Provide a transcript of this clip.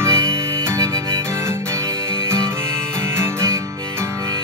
(no speech)